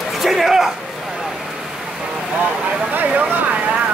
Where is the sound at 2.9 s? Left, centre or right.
Right.